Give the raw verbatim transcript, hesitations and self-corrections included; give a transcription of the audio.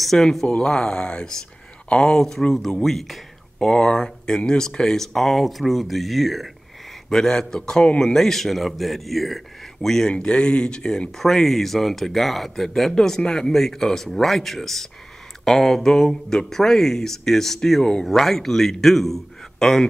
Sinful lives all through the week, or in this case, all through the year. But at the culmination of that year, we engage in praise unto God. That that does not make us righteous, although the praise is still rightly due unto